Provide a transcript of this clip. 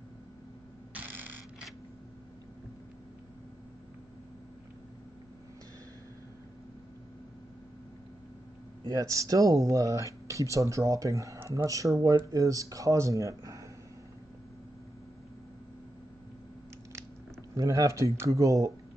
Yeah, it still keeps on dropping. I'm not sure what is causing it. I'm gonna have to Google.